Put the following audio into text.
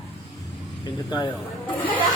Pindot tayo.